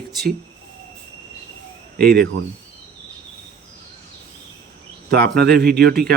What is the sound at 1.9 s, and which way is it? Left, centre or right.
Speech, right.